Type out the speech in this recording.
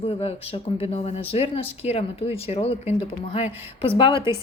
Якщо комбінована жирна шкіра, матуючий ролик, він допомагає позбавитися.